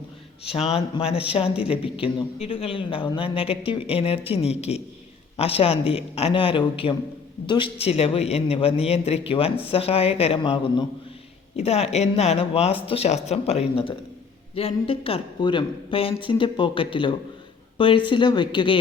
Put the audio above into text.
മനഃശാന്തി ലഭിക്കുന്നു. വീടുകളിലുണ്ടാകുന്ന negative energy നീക്കി അശാന്തി, അനാരോഗ്യം, ദുഷ്ചിലവ് എന്നിവ നിയന്ത്രിക്കുവാൻ സഹായകരമാകുന്നു ഇതാ എന്നാണ് വാസ്തുശാസ്ത്രം പറയുന്നത്. 2 കർപ്പൂരം പാൻസിന്റെ പോക്കറ്റിലോ പേഴ്സിലോ വയ്ക്കുക.